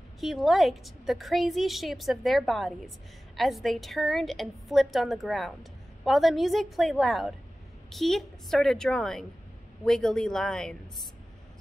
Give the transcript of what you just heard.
He liked the crazy shapes of their bodies as they turned and flipped on the ground. While the music played loud, Keith started drawing wiggly lines.